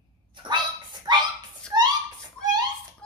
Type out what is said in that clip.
Squeak, squeak, squeak, squeak.